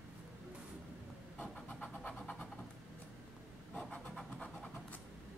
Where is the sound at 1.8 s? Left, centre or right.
Left.